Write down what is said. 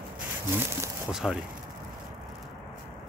고사리.